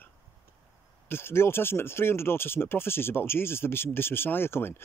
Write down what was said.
The Old Testament, 300 Old Testament prophecies about Jesus, there'll be this Messiah coming.